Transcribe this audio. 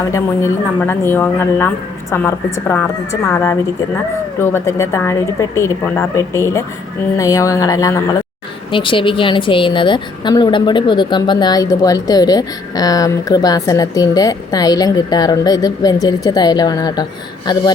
മാതാവിന്റെ മുന്നിൽ നമ്മുടെ നിയോഗങ്ങളെല്ലാം സമർപ്പിച്ച് പ്രാർത്ഥിച്ച് മാതാവിരിക്കുന്ന രൂപത്തിന്റെ താഴെ ഒരു പെട്ടി ഇരിപ്പുണ്ട്. ആ പെട്ടിയിൽ നിയോഗങ്ങളെല്ലാം നമ്മൾ നിക്ഷേപിക്കുകയാണ് ചെയ്യുന്നത്. നമ്മൾ ഉടമ്പടി പുതുക്കുമ്പം ഇതുപോലത്തെ ഒരു കൃപാസനത്തിന്റെ തൈലം കിട്ടാറുണ്ട്. ഇത് വെഞ്ചരിച്ച തൈലമാണ് കേട്ടോ. അതുപോലെ.